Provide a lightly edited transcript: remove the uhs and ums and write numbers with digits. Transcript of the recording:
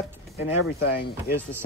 And everything is the same.